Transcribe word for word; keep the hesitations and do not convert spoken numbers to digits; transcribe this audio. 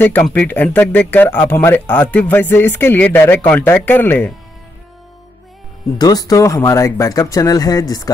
Complete and तक देखकर आप हमारे आतिफ भाई से इसके लिए डायरेक्ट कांटेक्ट कर ले। दोस्तों, हमारा एक बैकअप चैनल है जिसका।